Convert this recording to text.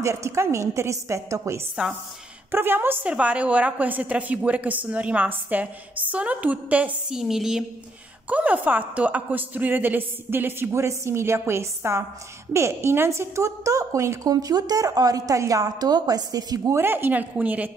Verticalmente rispetto a questa. Proviamo a osservare ora queste tre figure che sono rimaste. Sono tutte simili. Come ho fatto a costruire delle figure simili a questa? Beh, innanzitutto con il computer ho ritagliato queste figure in alcuni rettangoli.